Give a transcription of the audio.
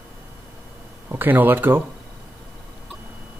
Okay, now let go.